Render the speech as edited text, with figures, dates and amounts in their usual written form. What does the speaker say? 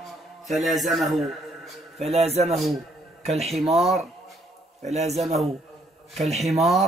فلازمه كالحمار، فلازمه كالحمار.